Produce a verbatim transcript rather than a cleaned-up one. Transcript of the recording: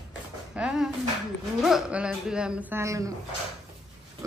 Guuro walaa bilaa masahlano.